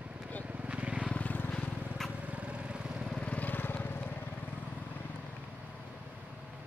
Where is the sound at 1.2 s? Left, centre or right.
Left.